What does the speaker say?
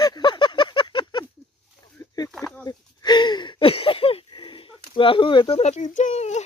Wahu, eto na tx'in cha.